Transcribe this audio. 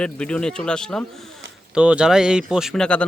Video নিয়ে চলে আসলাম। তো যারা এই পশমিনা কাতান।